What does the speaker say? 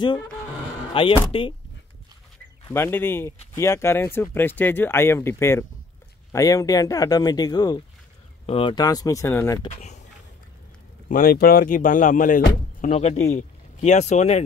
IMT బండిది Kia Carens prestige IMT పేరు. IMT అంటే ఆటోమేటిక్ ట్రాన్స్మిషన్ అన్నట్టు. మనం ఇప్పటివరకు ఈ బండ్లు అమ్మలేదు. మొన్న ఒకటి కియా సోనెట్.